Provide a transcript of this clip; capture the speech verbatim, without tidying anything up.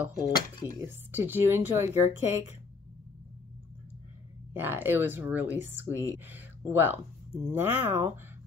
Whole piece. Did you enjoy your cake? Yeah, it was really sweet. Well, now